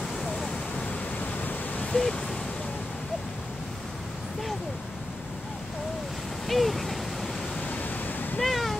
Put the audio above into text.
6, 7, 8, 9.